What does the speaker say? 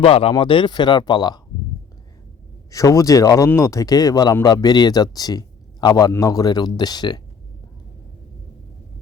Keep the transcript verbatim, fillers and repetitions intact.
এবার আমাদের ফেরার পালা। সবুজের অরণ্য থেকে এবার আমরা বেরিয়ে যাচ্ছি আবার নগরের উদ্দেশ্যে।